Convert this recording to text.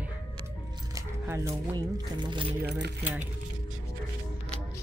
Halloween, que hemos venido a ver qué hay.